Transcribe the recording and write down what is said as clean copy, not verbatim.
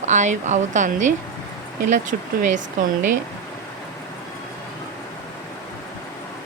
అవుతుంది. ఇలా చుట్టూ వేసుకోండి.